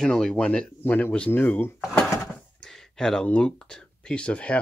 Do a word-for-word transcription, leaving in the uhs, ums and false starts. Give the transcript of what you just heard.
Originally, when it when it was new, had a looped piece of half.